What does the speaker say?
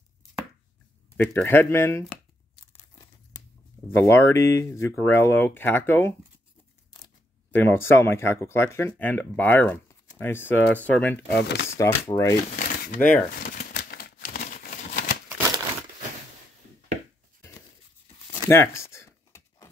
Victor Hedman, Velarde, Zuccarello, Kakko. Thinking about selling my Kakko collection, and Byram. Nice assortment of stuff right there. Next.